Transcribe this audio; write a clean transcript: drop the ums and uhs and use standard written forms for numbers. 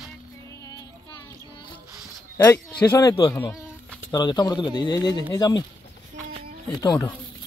এই শেষ হয় নাই তো এখনো, দাঁড়াও, যে টমেটো তুলে দিই। এই যে, এই যে, এই যে আমি এই টমেটো।